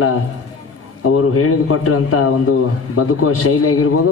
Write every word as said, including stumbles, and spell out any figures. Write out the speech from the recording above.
ಅವರು ಹೇಳಿಕೊಟ್ಟಂಥ ಒಂದು ಬದುಕುವ ಶೈಲಿ ಆಗಿರ್ಬೋದು.